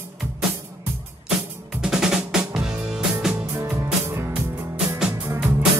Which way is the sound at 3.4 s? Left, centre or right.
Right.